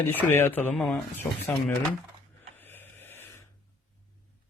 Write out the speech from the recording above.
Hadi şuraya atalım ama çok sanmıyorum.